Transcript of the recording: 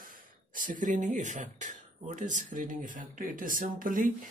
Screening effect. What is screening effect? It is simply